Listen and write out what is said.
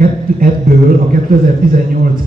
Ebből a 2018.